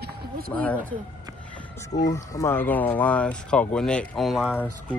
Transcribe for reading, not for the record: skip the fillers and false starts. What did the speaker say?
What school you go to? School. I'm out going online. It's called Gwinnett Online School.